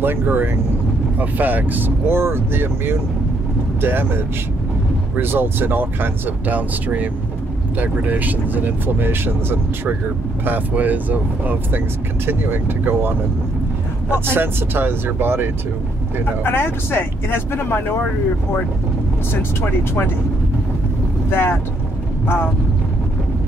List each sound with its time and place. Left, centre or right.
0.0 s speech: right
10.4 s speech: right
14.3 s speech: right
16.4 s speech: left
19.6 s speech: left
21.3 s speech: left